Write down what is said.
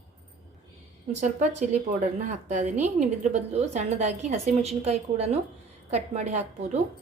ಒಂದು ಸ್ವಲ್ಪ ಚಿಲ್ಲಿ ಪೌಡರ್ನ ಹಾಕ್ತಾಯಿದ್ದೀನಿ. ನೀವು ಇದ್ರ ಬದಲು ಸಣ್ಣದಾಗಿ ಹಸಿಮೆಣ್ಸಿನ್ಕಾಯಿ ಕೂಡ ಕಟ್ ಮಾಡಿ ಹಾಕ್ಬೋದು.